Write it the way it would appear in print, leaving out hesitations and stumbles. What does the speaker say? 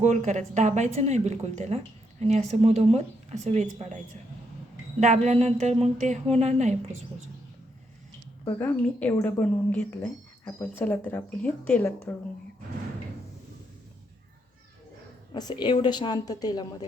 गोल करायचं, दाबायचं नाही बिलकुल त्याला, आणि असं मधोमध असं वेच पाडायचं. दाबल्यानंतर मग ते होणार नाही फुसफुसूत. बघा, मी एवढं बनवून घेतलं आहे. आपण चला तर आपण हे तेलात तळून घेऊ. असं एवढं शांत तेलामध्ये.